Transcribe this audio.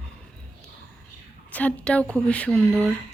ছাদটাও খুবই সুন্দর।